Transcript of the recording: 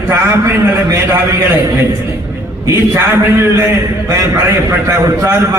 സ്ഥാപനങ്ങളുടെ മേധാവികളെ, ഈ സ്ഥാപനങ്ങളിലെ പറയപ്പെട്ട ഉസ്താദ്മാർ.